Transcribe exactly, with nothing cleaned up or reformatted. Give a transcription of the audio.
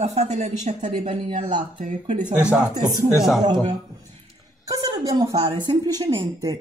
Fate la ricetta dei panini al latte, che quelli sono Esatto, morte sua esatto. proprio. Cosa dobbiamo fare? Semplicemente.